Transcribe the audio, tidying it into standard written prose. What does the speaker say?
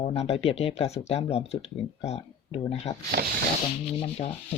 นำไปเปรียบเทียบกับสูตรแต้มรวมสูตรอื่นก่อนดูนะครับว่าตรงนี้มันจะเห็น